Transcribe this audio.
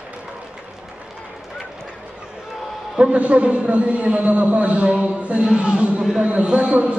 Kontaktowym trafieniem Adama Pazio sędzia dzisiejszego spotkania zakończył.